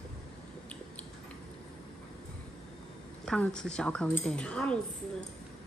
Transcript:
烫吃小口一点。烫死。